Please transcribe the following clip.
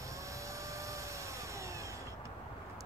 (no speech)